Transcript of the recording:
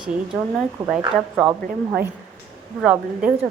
সেই জন্যই খুব একটা প্রবলেম হয়। প্রবলেম দেখেছো?